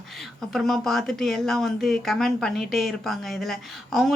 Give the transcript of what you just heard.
அப்புறமா பார்த்துட்டு எல்லாம் வந்து கமெண்ட் பண்ணிகிட்டே இருப்பாங்க. இதில் அவங்க.